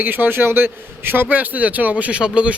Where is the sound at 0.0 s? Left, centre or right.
Right.